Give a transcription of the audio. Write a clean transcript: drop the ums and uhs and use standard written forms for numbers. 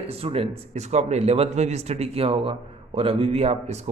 Students, इसको आपने 11th में भी स्टडी किया होगा और अभी भी आप इसको।